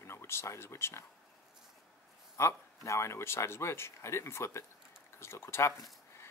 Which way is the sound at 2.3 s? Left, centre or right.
Left.